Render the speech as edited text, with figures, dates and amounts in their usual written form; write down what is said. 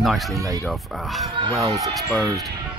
Nicely laid off. Wells exposed.